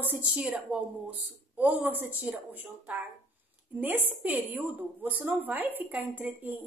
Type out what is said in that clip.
Você tira o almoço ou você tira o jantar. Nesse período, você não vai ficar